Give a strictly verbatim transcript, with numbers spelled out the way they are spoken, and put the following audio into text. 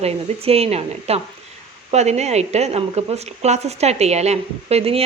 പറയുന്നത് ചെയിനാണ് കേട്ടോ. അപ്പോൾ അതിനായിട്ട് നമുക്കിപ്പോൾ ക്ലാസ് സ്റ്റാർട്ട് ചെയ്യാം അല്ലേ? അപ്പോൾ ഇതിന്.